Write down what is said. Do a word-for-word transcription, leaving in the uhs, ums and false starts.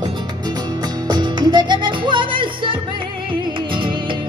¿De qué me puede servir?